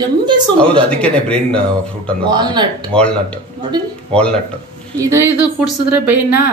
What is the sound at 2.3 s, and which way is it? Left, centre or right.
Speech, centre.